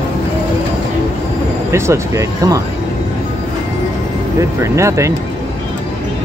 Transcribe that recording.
This looks good. Come on. Good for nothing.